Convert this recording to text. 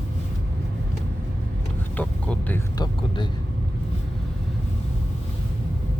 Хто куди, хто куди.